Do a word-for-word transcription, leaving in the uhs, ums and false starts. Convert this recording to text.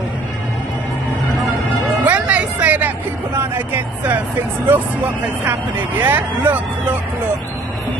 When they say that people aren't against certain things, look what is happening, yeah? Look, look, look.